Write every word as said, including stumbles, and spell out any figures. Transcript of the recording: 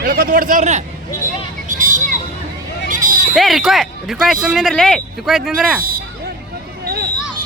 ಎಳ್ಕೊತ ಓಡ್ಸವ್ರನ್ನ. ಏ ರಿಕ್ವಾಯ್ ರಿಕ್ವಾಯ್ ಸುಮ್ಮನೆ ನಿಂದ್ರಲೇ, ರಿಕ್ವಾಯ್ ನಿಂದ್ರ.